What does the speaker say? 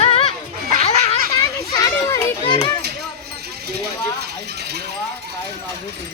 डाव्या हाताने साडीवर.